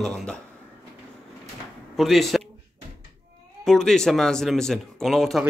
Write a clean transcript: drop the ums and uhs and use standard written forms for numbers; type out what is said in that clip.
Burada isə mənzilimizin qonaq otağı.